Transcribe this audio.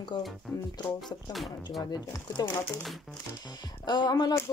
Încă într-o săptămână, ceva de genul. Câte una pe zi. Am mai luat.